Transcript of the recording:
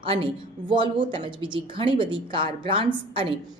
અને વોલ્વો તેમજ બીજી ઘણી બધી કાર બ્રાન્ડ્સ અને.